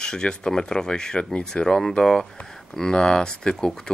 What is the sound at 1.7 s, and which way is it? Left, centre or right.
Speech, centre.